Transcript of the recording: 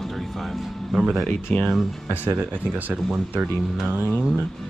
135. Remember that ATM? I said it, I think I said 139.